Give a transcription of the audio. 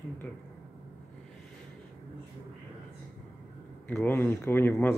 Вот так. Главное, ни в кого не вмазать.